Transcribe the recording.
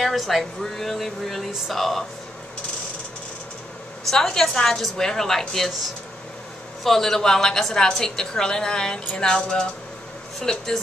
Hair is like really, really soft. So I guess I just wear her like this for a little while. Like I said, I'll take the curling iron and I will flip this.